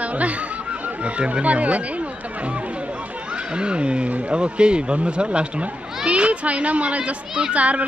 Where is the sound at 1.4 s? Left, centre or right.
Right.